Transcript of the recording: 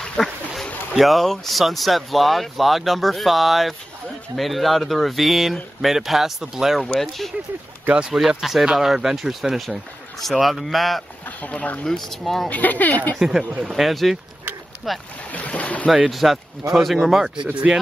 Yo, sunset vlog, vlog number 5. Made it out of the ravine, made it past the Blair Witch. Gus, what do you have to say about our adventures finishing? Still have the map. Hope I don't lose tomorrow. Angie? What? No, you just have closing remarks. It's the end.